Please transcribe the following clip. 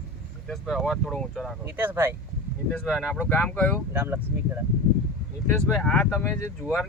નિતેશભાઈ, અવાજ થોડો ઊંચો રાખો. નિતેશભાઈ. નિતેશભાઈ, અને આપણું ગામ કયું? ગામ લક્ષ્મીખેડા. નિતેશભાઈ, આ તમે જે જુવાર